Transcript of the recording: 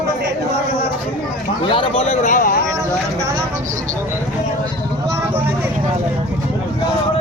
రావా?